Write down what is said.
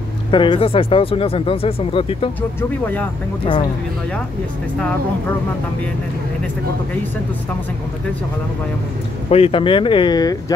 ¿Te regresas a Estados Unidos entonces un ratito? Yo vivo allá, tengo 10 años viviendo allá y está Ron Perlman también en este corto que hice, entonces estamos en competencia, ojalá nos vaya muy bien. Oye, y también ya